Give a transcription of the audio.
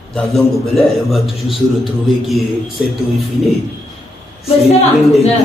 Dans un gobelet, on va toujours se retrouver que cette eau est finie. Mais c'est l'entraîneur.